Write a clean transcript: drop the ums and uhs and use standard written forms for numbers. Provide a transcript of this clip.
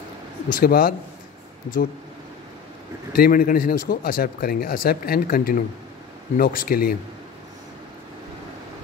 उसके बाद जो term and condition है उसको एक्सेप्ट करेंगे, accept and continue Knox के लिए।